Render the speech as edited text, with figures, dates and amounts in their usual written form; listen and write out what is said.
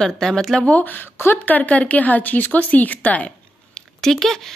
करता है, मतलब वो खुद कर करके हर चीज को सीखता है, ठीक है।